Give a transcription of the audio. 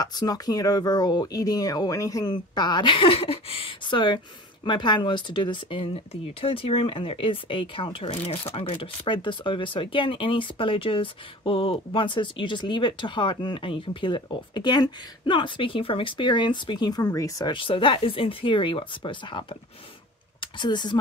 Knocking it over or eating it or anything bad. So my plan was to do this in the utility room, and there is a counter in there, so I'm going to spread this over. So again, any spillages will, once it's, you just leave it to harden and you can peel it off. Again, not speaking from experience, speaking from research. So that is in theory what's supposed to happen. So this is my